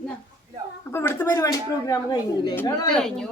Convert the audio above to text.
അപ്പൊ ഇവിടുത്തെ പരിപാടി പ്രോഗ്രാം കഴിഞ്ഞില്ലേ? കഴിഞ്ഞു.